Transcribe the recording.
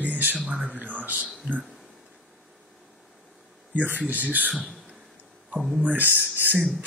Experiência maravilhosa, né? E eu fiz isso algumas centenas.